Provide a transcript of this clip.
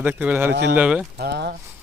দেখতে পেলে তাহলে চিল্লাবে। হ্যাঁ।